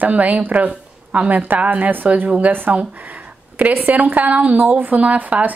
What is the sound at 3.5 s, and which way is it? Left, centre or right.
Speech, right.